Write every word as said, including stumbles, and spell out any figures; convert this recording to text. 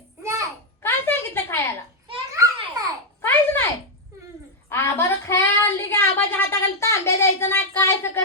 नाही. काय सांगितलं खायला? काहीच नाही. आबाला खायला आणली की आबाच्या हाताखाली तांब्या द्यायचं नाही काय.